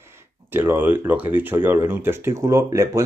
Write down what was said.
Que lo que he dicho yo, en un testículo, le pueden